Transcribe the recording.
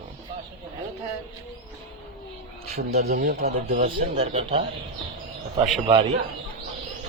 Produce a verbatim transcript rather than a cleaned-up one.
সুন্দর জমি আপনারা দেখতে পাচ্ছেন, দেড় কাঠা, পাশে বাড়ি।